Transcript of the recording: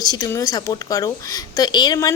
তুমিও সাপোর্ট করো। তো এর মানে।